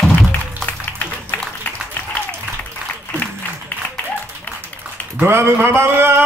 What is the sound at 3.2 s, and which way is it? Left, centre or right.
Applause, left.